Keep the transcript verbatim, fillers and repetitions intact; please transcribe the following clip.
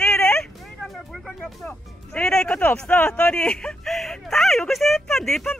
세일해? 세일하면 물건이 없어. 세일할 것도 없어, 떨이. 다 요거 세 판, 네 판.